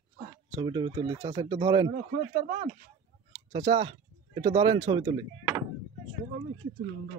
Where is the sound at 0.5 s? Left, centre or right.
Centre.